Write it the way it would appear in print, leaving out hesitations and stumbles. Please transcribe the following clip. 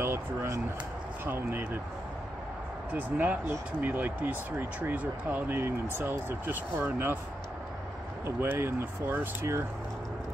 Developed or unpollinated. Does not look to me like these three trees are pollinating themselves. They're just far enough away in the forest here.